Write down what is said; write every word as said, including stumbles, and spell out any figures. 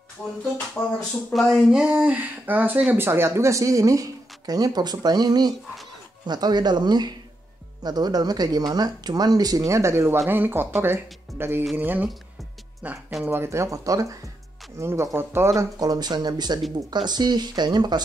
Untuk power supply-nya uh, saya nggak bisa lihat juga sih ini. Kayaknya power supply-nya ini nggak tahu ya dalamnya, nggak tahu dalamnya kayak gimana. Cuman di sininya dari luarnya ini kotor ya, dari ininya nih. Nah, yang luar itu ya kotor, ini juga kotor. Kalau misalnya bisa dibuka sih kayaknya bakal.